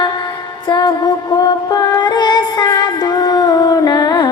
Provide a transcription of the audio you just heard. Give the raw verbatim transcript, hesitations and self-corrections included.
चहुकोपरे साधून.